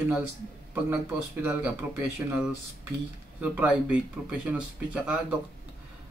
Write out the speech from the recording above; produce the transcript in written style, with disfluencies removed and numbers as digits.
Pag nagpa-hospital ka, professionals fee. So private, professionals fee, tsaka.